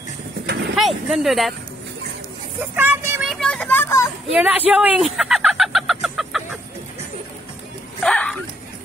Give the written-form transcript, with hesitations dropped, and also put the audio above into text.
Hey, don't do that. Just try me, we blow the bubble. You're not showing.